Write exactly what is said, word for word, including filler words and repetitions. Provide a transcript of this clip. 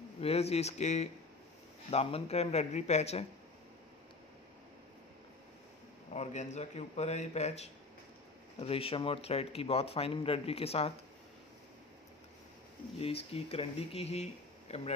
Wears ये इसके दामन का एम्ब्रॉयडरी पैच है, ऑर्गेन्जा के ऊपर है ये पैच, रेशम और थ्रेड की बहुत फाइन एम्ब्रॉयडरी के साथ। ये इसकी करंडी की ही।